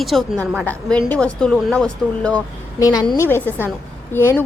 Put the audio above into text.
Reach అవుతుంది అనమాట. వెండి వస్తువులు ఉన్న వస్తువుల్లో నేను అన్నీ వేసేసాను. ఏనుగు.